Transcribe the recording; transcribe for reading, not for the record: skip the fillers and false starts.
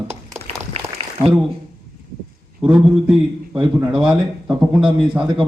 అందరూ పురోభివృద్ధి వైపు నడవాలి. తప్పకుండా మీ సాధక.